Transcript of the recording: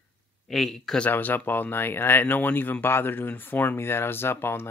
8 because I was up all night, and no one even bothered to inform me that I was up all night.